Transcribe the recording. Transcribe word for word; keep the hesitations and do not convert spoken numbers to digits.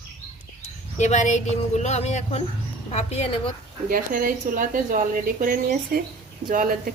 এবার এই ডিমগুলো আমি এখন ভাপিয়ে নেব। গ্যাসের এই চুলাতে জল রেডি করে নিয়েছি। জলের।